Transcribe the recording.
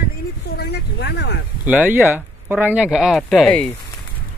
Ini orangnya gimana, Mas? Lah iya, orangnya nggak ada. Hey.